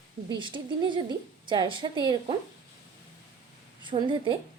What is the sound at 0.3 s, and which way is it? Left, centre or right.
A woman's voice, centre.